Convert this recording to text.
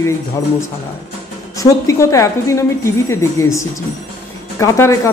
এই ধর্মশালায়। সত্যি কথা, এতদিন আমি টিভিতে দেখে এসেছি কাতারে।